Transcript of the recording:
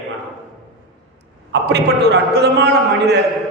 அப்படிப்பட்ட ஒரு அற்புதமான மனிதர்.